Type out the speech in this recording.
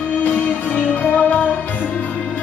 已经过来。